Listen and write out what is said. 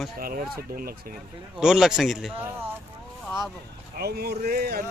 कारवारचं 2 लाख सांगितलं. 2 लाख सांगितले.